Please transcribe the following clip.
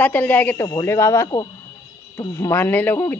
चल जाएगा तो भोले बाबा को तुम मानने लगोगे।